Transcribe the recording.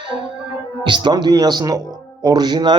İslam dünyasının orijinal.